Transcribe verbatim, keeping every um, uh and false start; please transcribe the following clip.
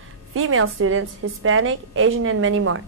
female students, Hispanic, Asian, and many more.